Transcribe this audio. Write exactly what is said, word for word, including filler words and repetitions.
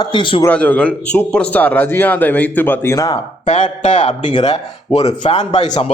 கார்த்திக் சுப்புராஜ் அவர்கள் super star ரஜினிகாந்தை வைத்து பார்த்தீங்கன்னா பேட்டை அப்படிங்கிற ஒரு ஃபேன் பாய் சம்பவம்.